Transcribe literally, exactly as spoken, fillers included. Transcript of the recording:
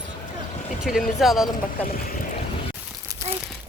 Bir tülümüzü alalım bakalım.